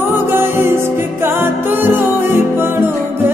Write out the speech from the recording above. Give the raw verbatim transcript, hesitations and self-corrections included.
होगा इश्क का तो रो ही पड़ोगे।